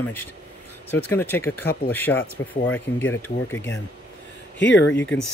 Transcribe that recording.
So it's going to take a couple of shots before I can get it to work again. Here you can